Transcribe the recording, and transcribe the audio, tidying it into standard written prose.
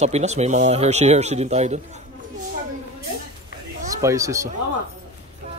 Sa Pinas, may mga Hershey Hershey din tayo doon. Spices. Oh.